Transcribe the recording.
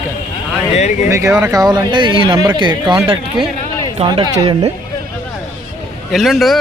మీకు ఏమైనా కావాలంటే ఈ నెంబర్కి కాంటాక్ట్ చేయండి. ఎల్లుండి.